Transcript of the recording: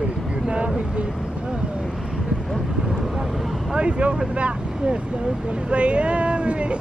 No, he did. Oh, he's going for the back. Yes, now he's going He's like, yeah, maybe.